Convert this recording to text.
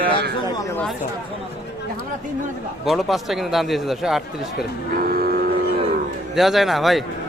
বড় পাঁচটা কিন্তু দাম দিয়েছে দর্শক 38 করে। দেওয়া যায় না ভাই?